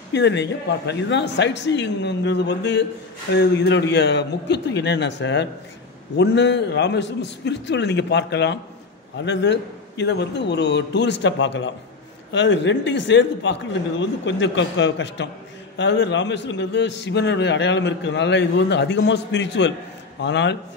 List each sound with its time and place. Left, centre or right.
0.1 s a man's voice: left